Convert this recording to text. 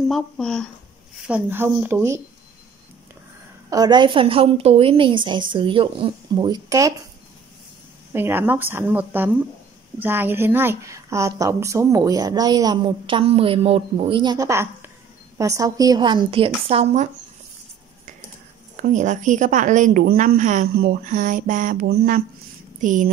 Móc phần hông túi. Ở đây phần hông túi mình sẽ sử dụng mũi kép. Mình đã móc sẵn một tấm dài như thế này. Tổng số mũi ở đây là 111 mũi nha các bạn. Và sau khi hoàn thiện xong á, có nghĩa là khi các bạn lên đủ 5 hàng 1, 2, 3, 4, 5 thì